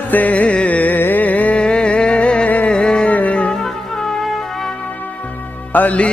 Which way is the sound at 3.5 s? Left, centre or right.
Centre.